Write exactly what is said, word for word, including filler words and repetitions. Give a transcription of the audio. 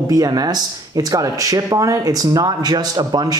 B M S. It's got a chip on it. It's not just a bunch